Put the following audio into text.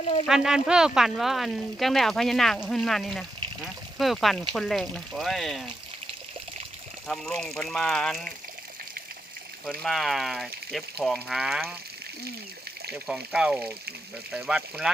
อันเพื่อฝันว่าอันจังได้เอาพญานาคขึ้นมานี่นะ เพื่อฝันคนแรกนะ โอ้ย ทำลงเพิ่นมาอัน เพิ่นมาเก็บของหาง เก็บของเก่าไปวัดพุ่นละ